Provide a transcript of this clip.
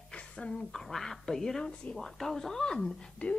And crap, but you don't see what goes on, do